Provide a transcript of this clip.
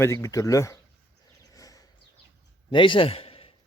Bir türlü. Neyse.